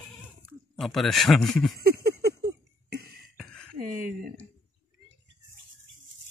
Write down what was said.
Operation. এই যে।